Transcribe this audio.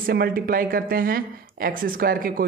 से मल्टीप्लाई करते हैं, एक्स स्क्वायर के।